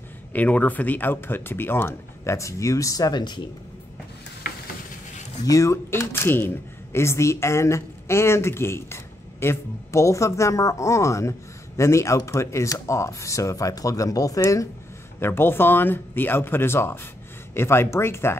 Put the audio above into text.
in order for the output to be on. That's U17. U18 is the NAND gate. If both of them are on, then the output is off. So if I plug them both in, they're both on, the output is off. If I break that,